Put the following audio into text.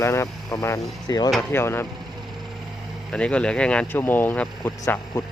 แล้วนะครับ ประมาณ 400 กว่าเที่ยวนะครับ ตอนนี้ก็เหลือแค่งานชั่วโมงครับ ขุดสระขุด